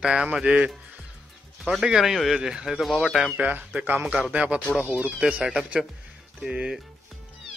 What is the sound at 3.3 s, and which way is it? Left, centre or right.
Speech, right.